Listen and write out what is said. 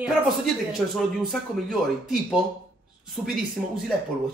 Però posso dirti che ce ne sono di un sacco migliori, tipo, stupidissimo, usi l'Apple Watch.